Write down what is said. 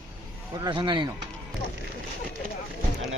Kotda સંગાણીનો.